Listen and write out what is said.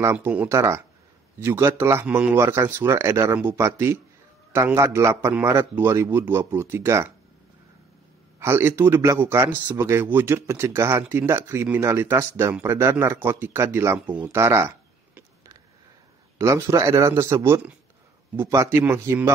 Lampung Utara juga telah mengeluarkan surat edaran Bupati tanggal 8 Maret 2023. Hal itu diberlakukan sebagai wujud pencegahan tindak kriminalitas dan peredaran narkotika di Lampung Utara. Dalam surat edaran tersebut, Bupati menghimbau